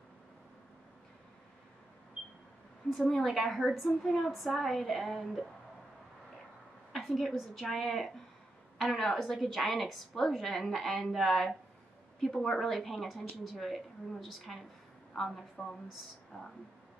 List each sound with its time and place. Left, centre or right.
2.9 s a woman's voice: centre
6.9 s a sound: centre
7.7 s a woman's voice: centre